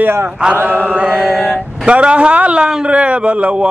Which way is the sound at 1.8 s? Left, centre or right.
Right.